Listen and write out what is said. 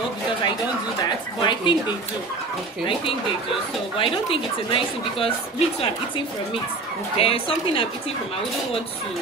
Because I don't do that, but I think they do. I think they do. So, but I don't think it's a nice thing because me too, I'm eating from it. Something I'm eating from, I wouldn't want to.